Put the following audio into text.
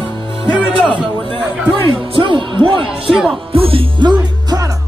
Here we go. 3, 2, 1. She want Gucci, Louis, Prada.